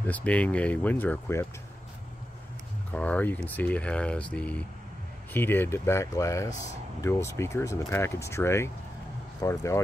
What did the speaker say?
This being a Windsor equipped car, you can see it has the heated back glass, dual speakers, and the package tray, part of the